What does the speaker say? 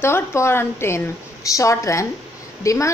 Third point, in short run, demand.